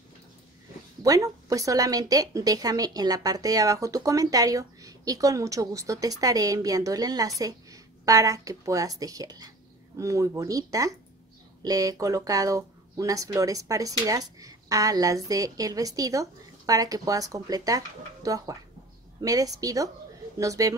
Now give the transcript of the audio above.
Bueno, pues solamente déjame en la parte de abajo tu comentario y con mucho gusto te estaré enviando el enlace para que puedas tejerla. Muy bonita. Le he colocado unas flores parecidas a las de el vestido para que puedas completar tu ajuar. Me despido. Nos vemos.